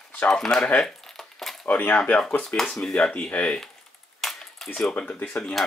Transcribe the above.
Sharpener है और यहाँ पे आपको स्पेस मिल जाती है। इसे ओपन करते के साथ यहाँ।